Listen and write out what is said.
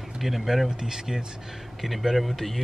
Getting better with these skits, getting better with the